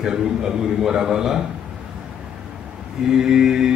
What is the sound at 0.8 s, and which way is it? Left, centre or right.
Speech, centre.